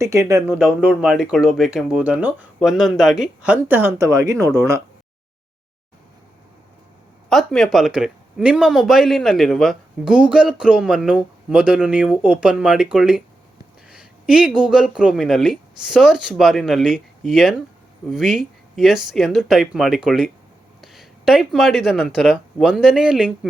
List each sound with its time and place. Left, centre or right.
0.0 s a man's voice: centre
7.3 s a man's voice: centre